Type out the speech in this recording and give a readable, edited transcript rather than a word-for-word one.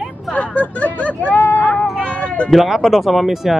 Bilang apa dong sama Missnya?